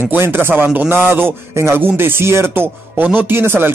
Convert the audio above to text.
Encuentras abandonado en algún desierto o no tienes al